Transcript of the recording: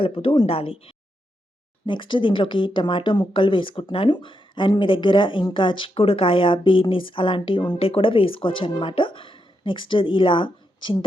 కలుపుతూ ఉండాలి. నెక్స్ట్ దీంట్లోకి టమాటో ముక్కలు వేసుకుంటున్నాను. అండ్ మీ దగ్గర ఇంకా చిక్కుడుకాయ, బీర్నీస్ అలాంటివి ఉంటే కూడా వేసుకోవచ్చు అనమాట. నెక్స్ట్ ఇలా చింత.